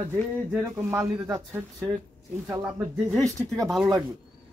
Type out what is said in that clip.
যে যেরকম মাল নিতে চাচ্ছেন সে ইনশাল্লাহ আপনার যে যে স্টিক থেকে ভালো লাগবে।